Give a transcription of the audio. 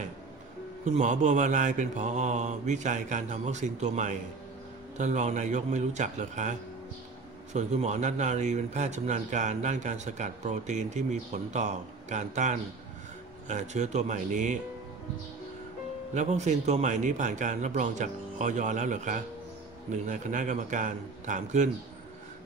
คุณหมอบัววาลัยเป็นผอ.วิจัยการทำวัคซีนตัวใหม่ ท่านรองนายกไม่รู้จักเหรอคะ ส่วนคุณหมอณัฐนารีเป็นแพทย์ชำนาญการด้านการสกัดโปรตีนที่มีผลต่อการต้านเชื้อตัวใหม่นี้ แล้ววัคซีนตัวใหม่นี้ผ่านการรับรองจากอย.แล้วเหรอคะ หนึ่งในคณะกรรมการถามขึ้น